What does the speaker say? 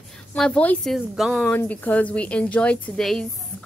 My voice is gone because we enjoyed today's.